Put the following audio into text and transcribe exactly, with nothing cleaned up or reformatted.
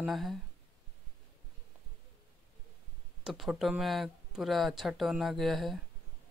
है। तो फोटो में पूरा अच्छा टोन आ गया है।